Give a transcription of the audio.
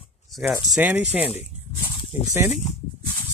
So I got Sandy, Sandy. You Sandy?